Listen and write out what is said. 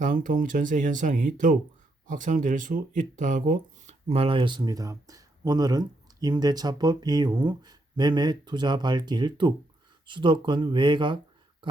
깡통 전세 현상이 더욱 확산될 수 있다고 말하였습니다. 오늘은 임대차법 이후 매매 투자 발길 뚝, 수도권 외곽.